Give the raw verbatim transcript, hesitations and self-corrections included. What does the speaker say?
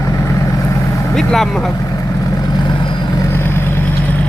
มิดลำครับ